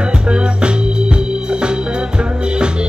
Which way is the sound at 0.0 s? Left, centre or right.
Right.